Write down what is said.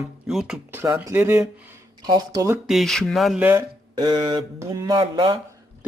YouTube trendleri haftalık değişimlerle bunlarla.